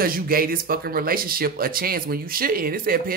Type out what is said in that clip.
you gave this fucking relationship a chance when you shouldn't. It said pay